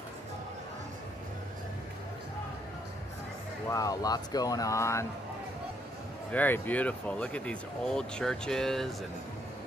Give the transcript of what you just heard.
Wow, lots going on. Very beautiful. Look at these old churches and